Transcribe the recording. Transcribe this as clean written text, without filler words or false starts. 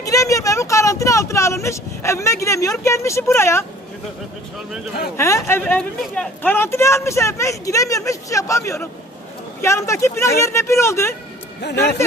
Giremiyorum, evim karantina altına alınmış. Evime giremiyorum, gelmişim buraya. He, evimi karantinaya almış, evime giremiyorum, hiçbir şey yapamıyorum. Yanımdaki bina yerine bir oldu. Benim de